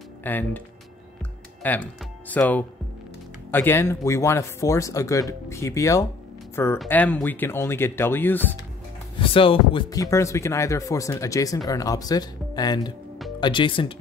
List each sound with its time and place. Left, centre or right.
0.2 s speech: centre
1.6 s speech: centre
9.2 s speech: left